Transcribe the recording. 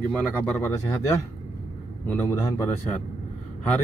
Gimana kabar, pada sehat ya? Mudah-mudahan pada sehat. Hari